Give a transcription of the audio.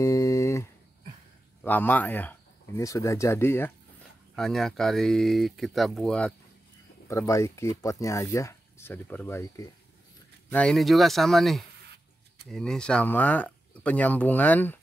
Lama ya, ini sudah jadi ya. Hanya kali kita buat perbaiki potnya aja, bisa diperbaiki. Nah, ini juga sama nih. Ini sama penyambungan.